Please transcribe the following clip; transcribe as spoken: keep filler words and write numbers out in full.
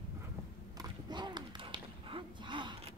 There. Good job.